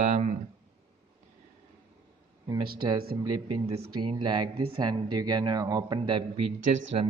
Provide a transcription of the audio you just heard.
You must simply pin the screen like this, and you can open the widgets from